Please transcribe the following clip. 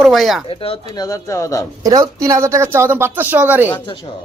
ভাইয়া? এটাও 3000 চাওয়া দাম। এটাও 3000 টাকা চাওয়া দাম, বাচ্চা সহকারে। বাচ্চা সহ।